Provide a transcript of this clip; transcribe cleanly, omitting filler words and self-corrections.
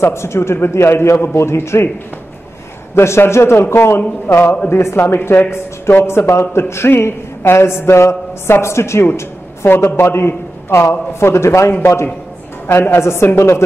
Substituted with the idea of a Bodhi tree. The Shajarat al-Kawn, the Islamic text, talks about the tree as the substitute for the body, for the divine body, and as a symbol of the